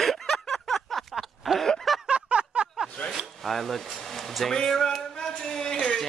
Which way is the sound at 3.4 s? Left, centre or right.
Centre.